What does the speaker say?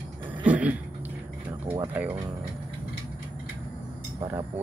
Nakuha tayong para po.